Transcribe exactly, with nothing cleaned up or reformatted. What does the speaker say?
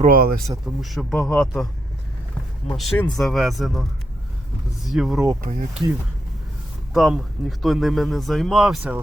Бралися, тому що багато машин завезено з Європи, які там ніхто ними не займався.